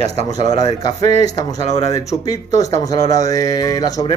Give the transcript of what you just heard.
Ya estamos a la hora del café, estamos a la hora del chupito, estamos a la hora de la sobremesa.